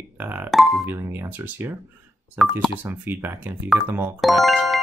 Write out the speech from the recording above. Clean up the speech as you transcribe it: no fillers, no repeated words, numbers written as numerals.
Revealing the answers here. So it gives you some feedback, and if you get them all correct,